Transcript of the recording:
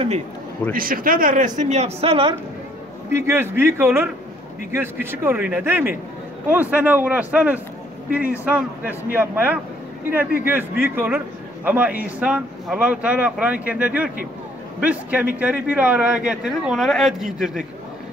Mi? Işıkta da resim yapsalar bir göz büyük olur, bir göz küçük olur yine, değil mi? 10 sene uğraşsanız bir insan resmi yapmaya yine bir göz büyük olur. Ama insan, Allahu Teala Kur'an-ı Kerim'de diyor ki biz kemikleri bir araya getirdik, onlara et giydirdik.